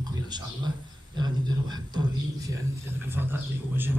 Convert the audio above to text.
المقبلة ان شاء الله اللي غادي نديروا واحد الدوري في هذاك الفضاء اللي هو جبل.